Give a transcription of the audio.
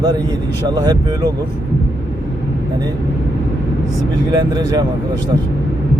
Kadar iyiydi. İnşallah hep böyle olur. Yani sizi bilgilendireceğim arkadaşlar.